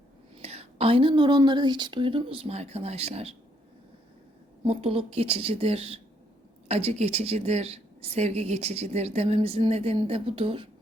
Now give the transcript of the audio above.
Ayna nöronları hiç duydunuz mu arkadaşlar? Mutluluk geçicidir, acı geçicidir, sevgi geçicidir dememizin nedeni de budur.